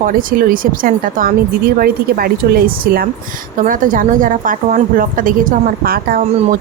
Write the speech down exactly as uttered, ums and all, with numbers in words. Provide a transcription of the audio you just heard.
পরে ছিল রিসেপশানটা, তো আমি দিদির বাড়ি থেকে বাড়ি চলে এসেছিলাম। তোমরা তো জানো, যারা পার্ট ওয়ান ভ্লগটা দেখেছো, আমার পাটা।